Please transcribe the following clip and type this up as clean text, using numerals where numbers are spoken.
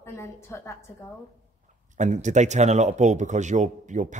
And then took that to goal. And did they turn a lot of ball because your